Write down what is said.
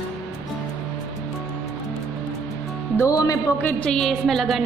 दो हमें पॉकेट चाहिए इसमें लगाने।